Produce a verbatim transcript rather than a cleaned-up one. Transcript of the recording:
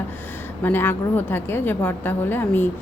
মানে আগ্রহ থাকে যে ভর্তা হলে আমি।